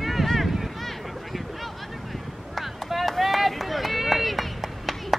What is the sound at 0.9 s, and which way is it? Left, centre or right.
Boat, centre.